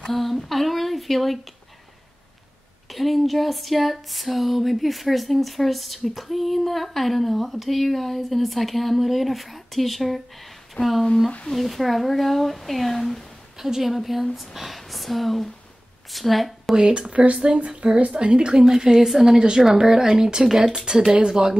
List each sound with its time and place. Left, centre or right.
0.1 s a sound: centre
0.5 s speech: centre
2.9 s a sound: centre
13.6 s a woman's voice: centre
13.9 s a sound: centre
16.1 s a woman's voice: centre
16.7 s speech: right
17.2 s speech: right
18.9 s speech: centre
20.1 s speech: right
20.4 s speech: centre
20.7 s speech: right